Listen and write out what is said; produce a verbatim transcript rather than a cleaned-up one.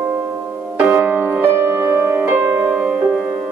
(no speech)